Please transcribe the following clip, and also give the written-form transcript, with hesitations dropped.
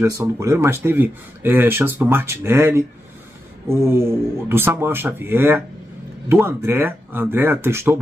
Direção do goleiro, mas teve chance do Martinelli, do Samuel Xavier, do André. André testou.